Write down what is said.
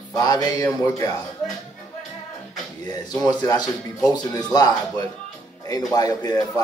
5 a.m. workout. Yeah, someone said I should be posting this live, but ain't nobody up here at 5.